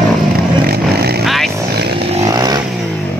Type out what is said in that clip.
Nice.